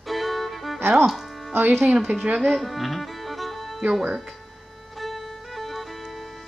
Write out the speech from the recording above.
At all. Oh, you're taking a picture of it? Mm-hmm. Your work.